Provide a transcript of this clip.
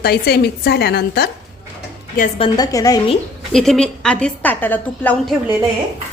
ताईचे mix झाल्यानंतर gas बंद केला आहे मी. इथे मी आधीच ताटाला तूप लावून ठेवलेलं आहे.